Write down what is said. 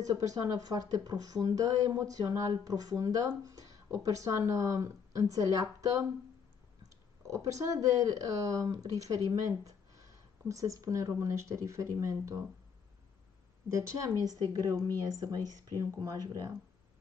O persoană foarte profundă, emoțional profundă, o persoană înțeleaptă, o persoană de riferiment, cum se spune în românește riferimento. De aceea mi este greu mie să mă exprim cum aș vrea.